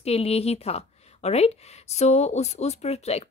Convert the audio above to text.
के लिए ही था। ऑलराइट, सो उस।